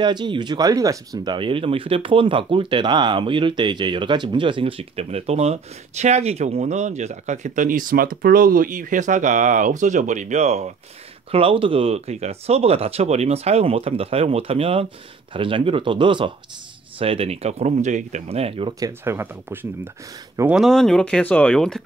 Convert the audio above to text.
유지 관리가 쉽습니다. 예를 들면 휴대폰 바꿀 때나 뭐 이럴 때 이제 여러 가지 문제가 생길 수 있기 때문에, 또는 최악의 경우는 이제 아까 했던 이 스마트 플러그 이 회사가 없어져 버리면 클라우드 그러니까 서버가 닫혀버리면 사용을 못합니다. 사용 못하면 다른 장비를 또 넣어서 써야 되니까 그런 문제가 있기 때문에 이렇게 사용한다고 보시면 됩니다. 요거는 이렇게 해서 요건